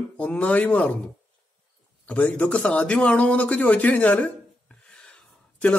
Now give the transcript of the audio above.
ഒന്നായി മാറുന്നു. അപ്പൊ ഇതൊക്കെ സാധ്യമാണോ എന്നൊക്കെ ചോദിച്ചു കഴിഞ്ഞാല് ചില